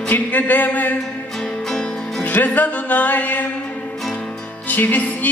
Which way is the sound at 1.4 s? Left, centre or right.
Centre.